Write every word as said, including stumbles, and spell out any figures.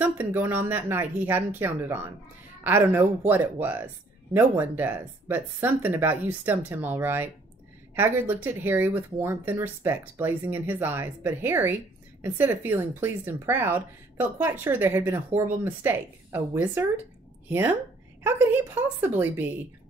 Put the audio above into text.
Something going on that night he hadn't counted on. I don't know what it was. No one does. But something about you stumped him all right. Hagrid looked at Harry with warmth and respect blazing in his eyes. But Harry, instead of feeling pleased and proud, felt quite sure there had been a horrible mistake. A wizard? Him? How could he possibly be?